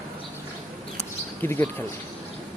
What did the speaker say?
Cricket খেলা।